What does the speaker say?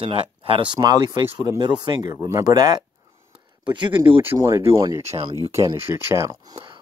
And I had a smiley face with a middle finger. Remember that? But you can do what you want to do on your channel. You can. It's your channel.